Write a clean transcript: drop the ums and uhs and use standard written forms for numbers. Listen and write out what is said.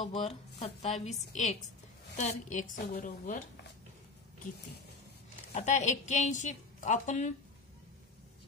बरोबर 27 एक्स, तर एक्स बरोबर किती? आता 81 आपण.